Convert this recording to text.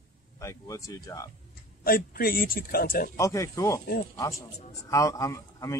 Like, what's your job? I create YouTube content. Okay, cool. Yeah. Awesome. How many